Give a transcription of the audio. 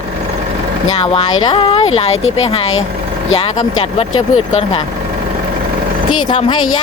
หญ้าหวายหลายหลายที่ไปหายยากำจัดวัชพืชก่อนค่ะ ที่ทำให้หญ้า